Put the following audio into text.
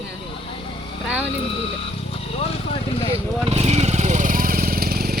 Travelling.